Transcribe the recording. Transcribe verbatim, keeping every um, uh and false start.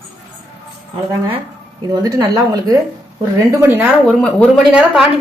அவ்வளோதாங்க. இது வந்துட்டு நல்லா உங்களுக்கு ஒரு ரெண்டு மணி நேரம், ஒரு ம ஒரு மணி நேரம் தாண்டி.